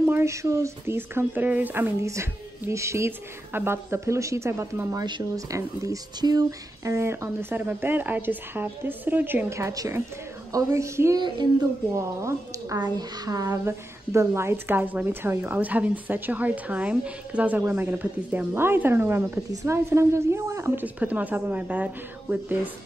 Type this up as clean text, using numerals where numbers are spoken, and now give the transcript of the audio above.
Marshalls, these comforters, I mean these sheets, I bought the pillow sheets, I bought them on Marshalls, and these two. And then on the side of my bed, I just have this little dream catcher. Over here in the wall, I have the lights. Guys, let me tell you, I was having such a hard time because I was like, where am I gonna put these damn lights? I don't know where I'm gonna put these lights. And I'm just, you know what? I'm gonna just put them on top of my bed with this.